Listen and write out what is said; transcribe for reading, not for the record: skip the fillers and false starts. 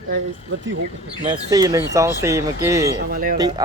วันที่ 6 เมสซี่ 124 เมื่อกี้ เอามาแล้ว ติ